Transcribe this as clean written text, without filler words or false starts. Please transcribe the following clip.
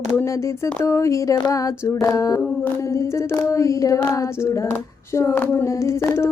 शोभून दिसतो हिरवा चुडा, शोभून दिसतो हिरवा चुडा, शोभून दिसतो.